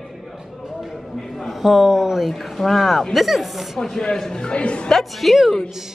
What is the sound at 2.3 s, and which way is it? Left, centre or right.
Speech, centre.